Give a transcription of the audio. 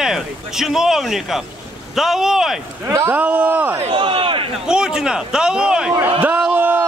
Чиновников! Долой! Долой! Путина! Долой! Долой!